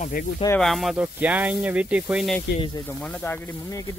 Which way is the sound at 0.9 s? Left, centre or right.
Centre.